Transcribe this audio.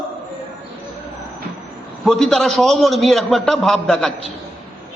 প্রতি তারা সহমর্মী, এরকম একটা ভাব দেখাচ্ছে।